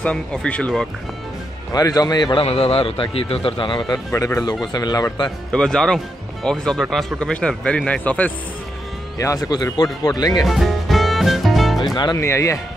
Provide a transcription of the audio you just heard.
Some official work. हमारी job में ये बड़ा मज़ेदार होता है कि इधर उधर जाना पड़ता है, बड़े बड़े लोगों से मिलना पड़ता है। तो बस जा रहा हूँ office of the transport commissioner, very nice office. यहाँ से कुछ रिपोर्ट लेंगे। अभी मैडम नहीं आई है।